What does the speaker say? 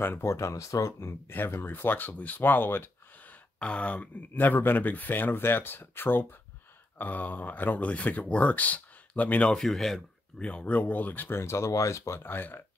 Trying to pour it down his throat and have him reflexively swallow it. Never been a big fan of that trope. I don't really think it works. Let me know if you've had real world experience otherwise, but I